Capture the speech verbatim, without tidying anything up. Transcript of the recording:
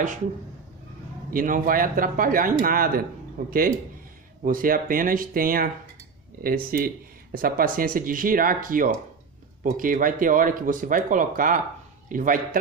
E não vai atrapalhar em nada, ok? Você apenas tenha esse, essa paciência de girar aqui, ó, porque vai ter hora que você vai colocar e vai